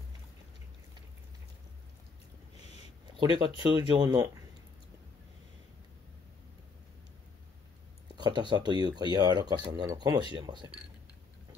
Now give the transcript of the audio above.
これが通常の硬さというか柔らかさなのかもしれません。